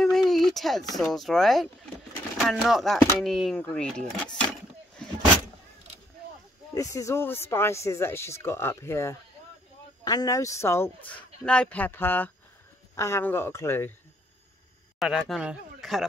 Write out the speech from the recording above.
Many utensils, right? And not that many ingredients. This is all the spices that she's got up here. And no salt, no pepper. I haven't got a clue. But I'm gonna cut up.